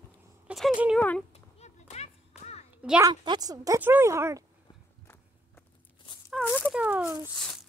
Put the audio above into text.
Let's continue on. Yeah, but that's hard. Yeah, that's really hard. Oh, look at those.